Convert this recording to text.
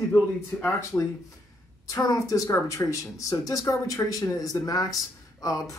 The ability to actually turn off disk arbitration. So disk arbitration is the max